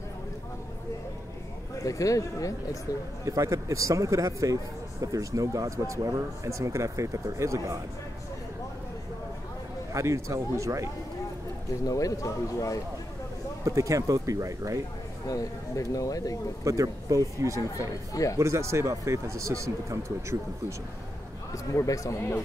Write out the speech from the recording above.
They could, yeah. That's their. If someone could have faith that there's no gods whatsoever, and someone could have faith that there is a God, how do you tell who's right? There's no way to tell who's right. But they can't both be right, right? No, there's no way they both can be But they're right. both using faith. Yeah. What does that say about faith as a system to come to a true conclusion? It's more based on emotion.